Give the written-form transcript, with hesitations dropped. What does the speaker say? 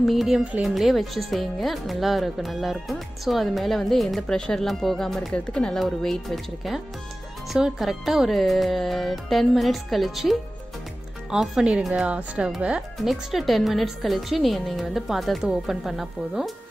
Medium ஃப்ளேம்லேயே வச்சு செய்யுங்க, நல்லாயிருக்கும். ஸோ அது மேலே வந்து எந்த ப்ரெஷர்லாம் போகாமல் இருக்கிறதுக்கு நல்லா ஒரு வெயிட் வச்சுருக்கேன். ஸோ கரெக்டாக ஒரு 10 மினிட்ஸ் கழித்து ஆஃப் பண்ணிடுங்க ஸ்டவ்வை. நெக்ஸ்ட்டு 10 மினிட்ஸ் கழித்து நீங்கள் வந்து பாத்திரத்தை ஓப்பன் பண்ணால் போதும்.